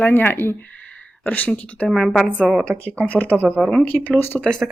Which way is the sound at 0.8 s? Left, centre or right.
Left.